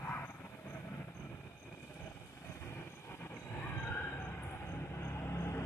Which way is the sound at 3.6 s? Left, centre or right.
Left.